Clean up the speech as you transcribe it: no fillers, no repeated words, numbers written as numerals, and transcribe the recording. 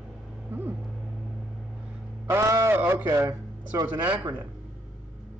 Oh, okay. So it's an acronym.